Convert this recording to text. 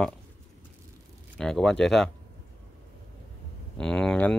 Cô bác anh chị thấy không? Ừ, nhánh.